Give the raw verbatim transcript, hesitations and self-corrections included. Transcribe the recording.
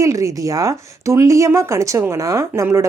ரீதியாக துல்லியமாக கணிச்சவங்கன்னா நம்மளோட.